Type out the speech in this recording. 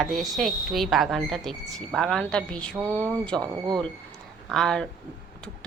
এসে একটু এই বাগানটা দেখছি। বাগানটা ভীষণ জঙ্গল আর টুকটাক।